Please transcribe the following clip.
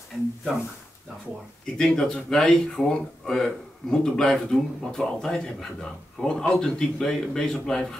En dank daarvoor. Ik denk dat wij gewoon moeten blijven doen wat we altijd hebben gedaan. Gewoon authentiek bezig blijven.